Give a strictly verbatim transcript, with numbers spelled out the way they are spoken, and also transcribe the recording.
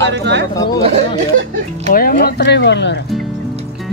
खोया मात्रै बनाएर।